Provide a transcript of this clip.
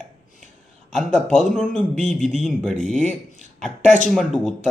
அந்த 11B விதியின்படி attachment உத்தரவு.